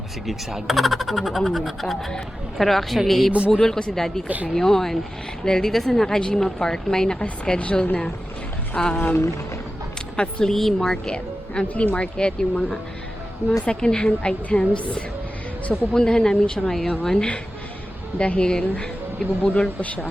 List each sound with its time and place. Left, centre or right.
0.3 s speech: centre
9.0 s speech: left
10.2 s speech: centre